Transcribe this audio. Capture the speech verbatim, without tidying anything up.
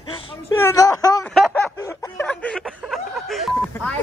No.